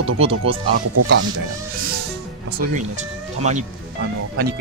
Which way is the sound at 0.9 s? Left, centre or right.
Right.